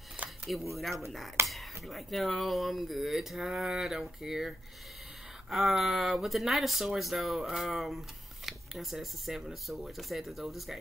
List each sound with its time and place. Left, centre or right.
0.7 s speech: centre